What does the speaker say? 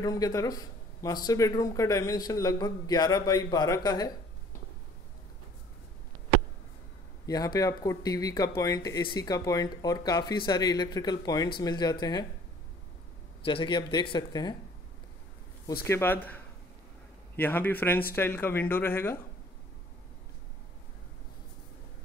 Bedroom के तरफ। Master bedroom का डायमेंशन लगभग 11 बाई 12 का है। यहाँ पे आपको टीवी का पॉइंट, एसी का पॉइंट और काफ़ी सारे इलेक्ट्रिकल पॉइंट्स मिल जाते हैं, जैसे कि आप देख सकते हैं। उसके बाद यहाँ भी फ्रेंच स्टाइल का विंडो रहेगा।